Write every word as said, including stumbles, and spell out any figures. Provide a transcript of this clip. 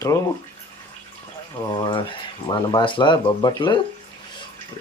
మన భాషలో బొబ్బట్లు.